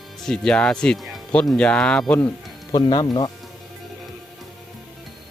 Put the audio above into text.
ฉีดยาฉีดพ่นยาพ่นน้ำเนาะ